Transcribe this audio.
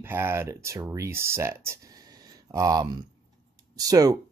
Pad to reset. So